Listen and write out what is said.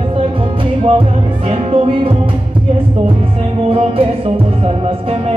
Estar contigo ahora me siento vivo y estoy seguro que somos almas gemelas.